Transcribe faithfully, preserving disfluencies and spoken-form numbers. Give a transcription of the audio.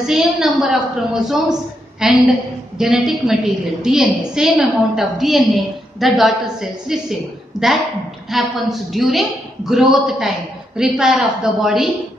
Same number of chromosomes and genetic material, D N A, same amount of D N A the daughter cells receive. That happens during growth time, repair of the body.